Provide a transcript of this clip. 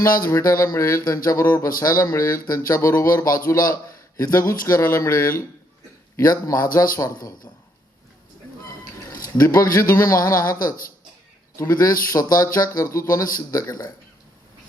आज भेटायला मिळेल, त्यांच्याबरोबर बसायला मिळेल, त्यांच्याबरोबर बाजूला हितगुज करायला मिळेल, यात माझा स्वार्थ होता. दीपकजी, तुम्ही महान आहातच, तुम्ही ते स्वतःच्या कर्तृत्वाने सिद्ध केलं आहे.